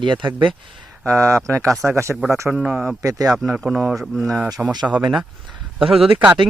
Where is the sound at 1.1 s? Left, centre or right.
Right.